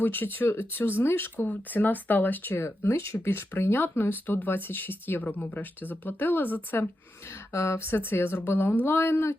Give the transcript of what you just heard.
Цю знижку, ціна стала ще нижчою, більш прийнятною, 126 євро ми врешті заплатили за це. Все це я зробила онлайн.